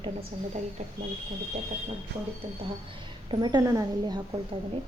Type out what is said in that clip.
ಸಣ್ಣದಾಗಿ cut ಮಾಡಿಟ್ಕೊಂಡಿದ್ದೆ. Cut ಮಾಡಿಟ್ಕೊಂಡಿದ್ದಂತಹ ಟೊಮೆಟೊನ ನಾನಿಲ್ಲಿ ಹಾಕ್ಕೊಳ್ತಾ ಇದ್ದೀನಿ.